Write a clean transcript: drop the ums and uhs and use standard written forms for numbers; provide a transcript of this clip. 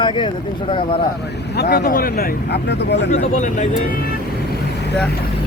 আগে যে 300 টাকা ভাড়া। আপনি তো বলেন নাই। আপনি তো বলেন। আপনি তো বলেন নাই যে।